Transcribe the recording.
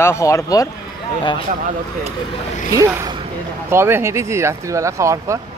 হওয়ার পর কি কবে হেঁটেছি রাত্রিবেলা খাওয়ার পর?